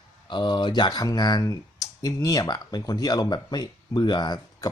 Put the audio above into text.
อยากทำงานเงียบๆอ่ะเป็นคนที่อารมณ์แบบไม่เบื่อกับ